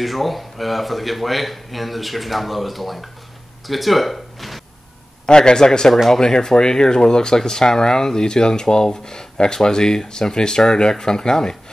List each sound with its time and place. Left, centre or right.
0.0 s speech: centre
5.2 s speech: left